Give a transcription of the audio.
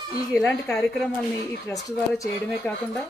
ఇలాంటి కార్యక్రమాలని ఈ ట్రస్ట్ ద్వారా చేయడమే కాకుండా.